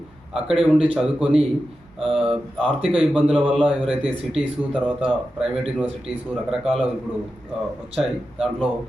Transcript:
అక్కడే ఉండి చదువుకొని ఆర్థిక ఇబ్బందుల వల్ల ఎవరైతే సిటీసు, తర్వాత ప్రైవేట్ యూనివర్సిటీసు రకరకాల ఇప్పుడు వచ్చాయి. దాంట్లో.